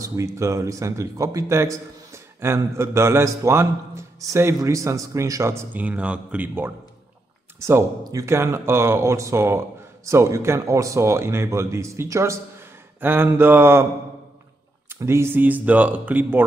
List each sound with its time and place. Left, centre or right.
0.0 s a man's voice: right
5.7 s speech: centre
7.5 s a man's voice: right
8.4 s a man's voice: right
15.0 s speech: right